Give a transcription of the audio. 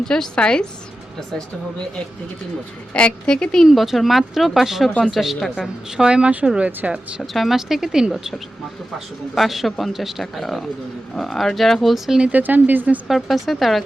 Size? এটা সাইজটা হবে 1 থেকে 3 বছর। 1 থেকে 3 বছর, মাত্র 550 টাকা। 6 মাসও রয়েছে। আচ্ছা, 6 মাস থেকে 3 বছর। মাত্র 550। 550 টাকা। পাইকারিও দেওয়া যাবে। আর যারা হোলসেল নিতে চান বিজনেস পারপাসে, তারা।